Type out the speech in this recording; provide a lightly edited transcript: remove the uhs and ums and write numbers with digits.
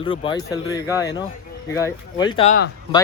ಎಲ್ಲರೂ ಬಾಯ್ಸ್ ಎಲ್ಲರೂ ಈಗ ಏನೋ ಈಗ ಹೊಲ್ಟಾ ಬಾಯ್.